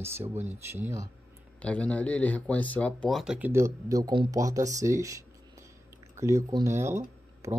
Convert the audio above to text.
Reconheceu bonitinho, ó. Tá vendo ali? Ele reconheceu a porta que deu como porta 6. Clico nela. Pronto.